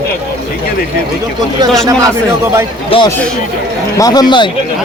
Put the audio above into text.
10। মাপেন নাই?